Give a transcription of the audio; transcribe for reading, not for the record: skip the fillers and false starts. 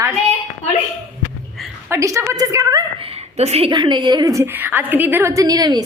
আর disturb করছিস কেন রে? তো সেই কারণে এই যে আজকে দিদের হচ্ছে নিরামিষ।